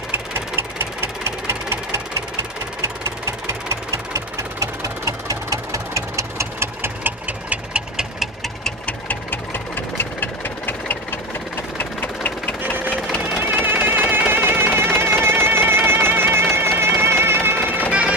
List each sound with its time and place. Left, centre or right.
0.1 s engine: right
3.6 s engine: right; by 8.3 s centre
8.8 s music: left
12.3 s a sound: centre
13.4 s music: right